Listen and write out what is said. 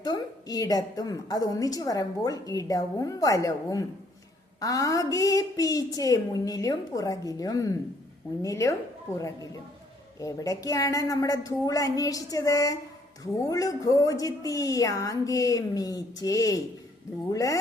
ഇടത്തും, അതൊന്നിച്ചു പറയുമ്പോൾ ഇടവും വലവും. ആകെ പീച്ചെ മുന്നിലും പുറകിലും, മുന്നിലും പുറകിലും. എവിടൊക്കെയാണ് നമ്മുടെ ധൂൾ അന്വേഷിച്ചത്? ധൂള് ഖോജിത്തി ആങ്കേ മീച്ചേ. ധൂള്.